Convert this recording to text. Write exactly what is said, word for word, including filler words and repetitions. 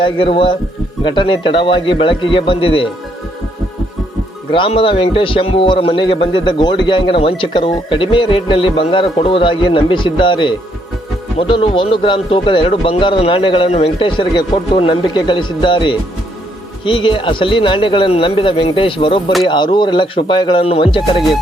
ಆಗಿರುವ ಘಟನೆ ತಡವಾಗಿ ಬೆಳಕಿಗೆ ಬಂದಿದೆ. ಗ್ರಾಮದ ವೆಂಕಟೇಶ್ ಎಂಬುವವರ ಮನೆಗೆ ಬಂದಿದ್ದ ಗೋಲ್ಡ್ ಗ್ಯಾಂಗಿನ ವಂಚಕರು ಕಡಿಮೆ ರೇಟ್ನಲ್ಲಿ ಬಂಗಾರ ಕೊಡುವುದಾಗಿ ನಂಬಿಸಿದ್ದಾರೆ. ಮೊದಲು ಒಂದು ಗ್ರಾಂ ತೂಕದ ಎರಡು ಬಂಗಾರದ ನಾಣ್ಯಗಳನ್ನು ವೆಂಕಟೇಶರಿಗೆ ಕೊಟ್ಟು ನಂಬಿಕೆ ಗಳಿಸಿದ್ದಾರೆ. ಹೀಗೆ ಅಸಲಿ ನಾಣ್ಯಗಳನ್ನು ನಂಬಿದ ವೆಂಕಟೇಶ್ ಬರೋಬ್ಬರಿ ಆರೂವರೆ ಲಕ್ಷ ರೂಪಾಯಿಗಳನ್ನು ವಂಚಕರಿಗೆ.